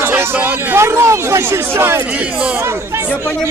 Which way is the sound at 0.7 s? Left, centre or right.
Right.